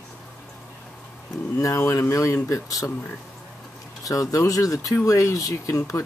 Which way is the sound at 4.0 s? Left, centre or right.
Left.